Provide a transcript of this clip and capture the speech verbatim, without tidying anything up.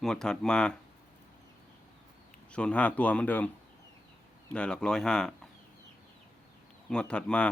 งวดถัดมา ชนห้าตัวเหมือนเดิม ได้หลักร้อยห้า งวดถัดมา